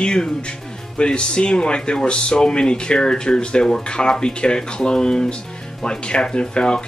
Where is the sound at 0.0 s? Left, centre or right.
Left.